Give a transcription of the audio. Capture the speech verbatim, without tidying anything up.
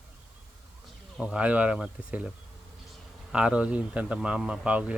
ఒక ఆదివారం వస్తే సెలవు. ఆ రోజు ఇంతంత మా అమ్మ పావు కిలో.